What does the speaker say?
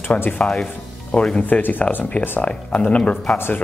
25 or even 30,000 psi, and the number of passes